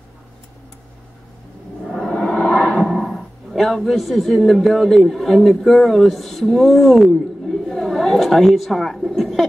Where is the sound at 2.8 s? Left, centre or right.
Centre.